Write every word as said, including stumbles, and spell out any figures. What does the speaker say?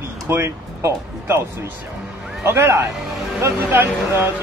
花，吼，有够水小。OK，来，这支杆子呢。